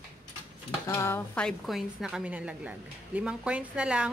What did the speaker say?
So, 5 coins na kami ng laglag. 5 coins na lang.